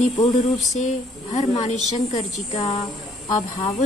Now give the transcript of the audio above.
पूर्ण रूप से हर माने शंकर जी का अभाव।